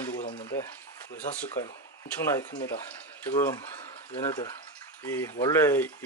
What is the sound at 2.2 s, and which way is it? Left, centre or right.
Speech, centre.